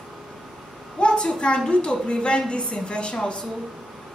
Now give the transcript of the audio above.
What you can do to prevent this infection also?